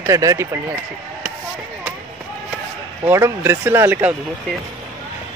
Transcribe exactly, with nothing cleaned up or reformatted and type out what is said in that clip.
Dirty பண்ணியாச்சு. உடம்பு ட்ரெஸ்லாம் அழுக்காகுது மூர்த்தி.